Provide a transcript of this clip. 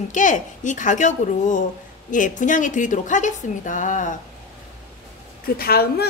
분께 이 가격으로 예, 분양해 드리도록 하겠습니다. 그 다음은